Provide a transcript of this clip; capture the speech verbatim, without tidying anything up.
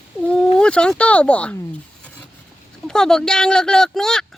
อู้สองโต้บ่ พ่อบอกยางเลิกๆเนาะ